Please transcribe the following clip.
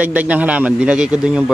Dagdag ng halaman, dinagay ko dun yung